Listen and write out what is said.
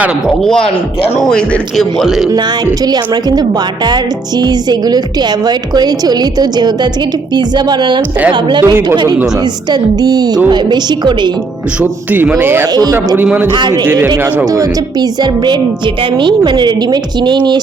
ভগবান কেন এদেরকে বলে। না, অ্যাকচুয়ালি আমরা কিন্তু বাটার চিজ এগুলো একটু অ্যাভয়েড করেই চলি। তো যেহেতু আজকে একটু পিৎজা বানালাম, তো ভাবলাম একটুখানি একদমই পছন্দ না। চিজটা দিই বেশি করেই। সত্যি মানে তো এতটা পরিমাণে যে তুমি দেবে আমি আশাও করিনি। কিন্তু হচ্ছে পিৎজার ব্রেড, যেটা আমি মানে রেডিমেড কিনেই নিয়ে।